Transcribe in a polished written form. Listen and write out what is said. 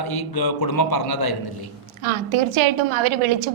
ഈ കുടുംബം പറഞ്ഞതായിരുന്നില്ലേ? തീർച്ചയായിട്ടും അവർ വിളിച്ചു.